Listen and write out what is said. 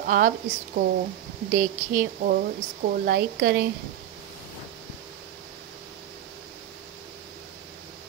आप इसको देखें और इसको लाइक करें।